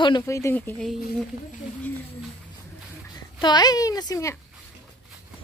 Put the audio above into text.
गावनो फैदों। थ' ओइ नसिमाया।